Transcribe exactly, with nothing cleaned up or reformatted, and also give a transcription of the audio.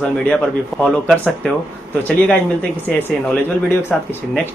Media पर भी follow कर सकते हो। तो चलिए गाइस, मिलते हैं किसी ऐसे नॉलेजेबल वीडियो के साथ किसी नेक्स्ट।